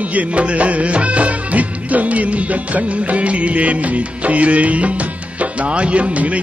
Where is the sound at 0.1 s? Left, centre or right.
Right.